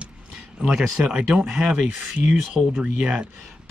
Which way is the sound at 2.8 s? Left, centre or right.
Right.